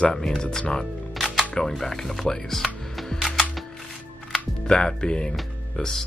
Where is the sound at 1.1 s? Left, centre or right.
Centre.